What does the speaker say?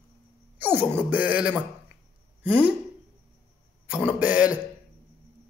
Yhu, fama nobubele man. Fama nobubele.